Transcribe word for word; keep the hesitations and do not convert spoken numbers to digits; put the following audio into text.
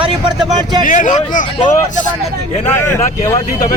મારી ઉપર દબાણ છે. તો એના એના કહેવાથી તમે.